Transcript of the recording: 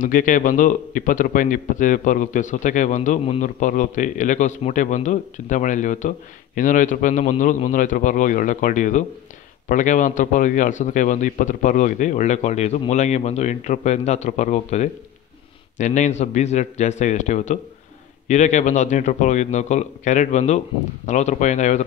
ನುಗ್ಗೆಕಾಯಿ ಬಂದು 20 ರೂಪಾಯಿಂದ 25 ರೂಪಾಯಿವರೆಗೂ ಹೋಗ್ತದೆ. ಸೌತೆಕಾಯಿ ಬಂದು 300 ರೂಪಾಯಿವರೆಗೂ ಹೋಗ್ತದೆ. ಎಲೆಕೋಸು ಮೂಟೆ ಬಂದು ಚಿಂತಾಮಣಿಯಲ್ಲಿ ಇವತ್ತು 250 ರೂಪಾಯಿಂದ 300, 350 ರೂಪಾಯಿವರೆಗೂ ಹೋಗಿದೆ. ಒಳ್ಳೆ ಕ್ವಾಲಿಟಿ ಇದು. ಪಳಕಾಯಿ ಬಂದು 10 ರೂಪಾಯಿ ಹೋಗಿದೆ. ಅಲಸಂದಕಾಯಿ ಬಂದು 20 ರೂಪಾಯಿವರೆಗೂ ಹೋಗಿದೆ. ಒಳ್ಳೆ ಕ್ವಾಲಿಟಿ ಇದು. ಮೂಲಂಗಿ ಬಂದು 8 ರೂಪಾಯಿಂದ 10 ರೂಪಾಯಿವರೆಗೂ ಹೋಗ್ತದೆ. ನಿನ್ನೆಗಿಂತ ಸ್ವಲ್ಪ ಬೀನ್ಸ್ ರೇಟ್ ಜಾಸ್ತಿ ಆಗಿದೆ ಅಷ್ಟೇ ಇವತ್ತು. ಹೀರೆಕಾಯಿ ಬಂದು 18 ರೂಪಾಯಿ ಹೋಗಿದೆ. ನೌಕಲ್ ಕ್ಯಾರೆಟ್ ಬಂದು 40 ರೂಪಾಯಿಂದ 50.